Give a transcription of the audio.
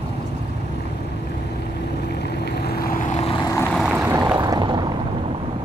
(no speech)